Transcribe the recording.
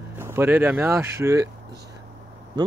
Părerea mea și nu.